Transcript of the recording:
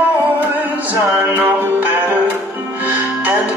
I know better than to.